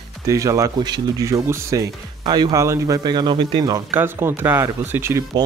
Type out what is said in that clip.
Esteja lá com o estilo de jogo 100. Aí o Haaland vai pegar 99. Caso contrário, você tire